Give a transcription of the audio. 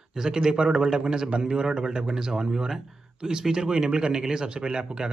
जैसा कि देख पा रहे हो, डबल टैप करने से बंद भी हो रहा है, डबल टैप करने से ऑन भी हो रहा है। तो इस फीचर को इनेबल करने के लिए सबसे पहले आपको क्या